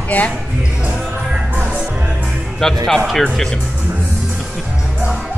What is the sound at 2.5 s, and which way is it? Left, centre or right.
Speech, centre.